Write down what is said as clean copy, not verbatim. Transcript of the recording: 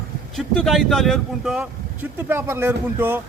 చిత్తు కాగితాలు ఏరుకుంటూ, చిత్తు పేపర్లు ఏరుకుంటూ.